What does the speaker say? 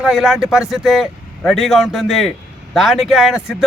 ఇలాంటి పరిస్థితి రెడీగా ఉంటుంది. దానికి ఆయన సిద్ధ.